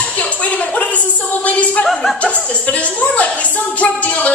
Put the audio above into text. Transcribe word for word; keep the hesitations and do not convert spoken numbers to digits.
Guilt. Wait a minute, what if this is some old lady's rent money? Justice, but it is more likely some drug dealer.